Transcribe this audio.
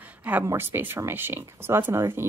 I have more space for my shank. So that's another thing.